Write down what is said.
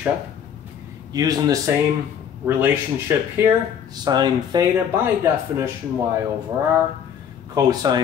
Using the same relationship here, sine theta by definition y over r, cosine.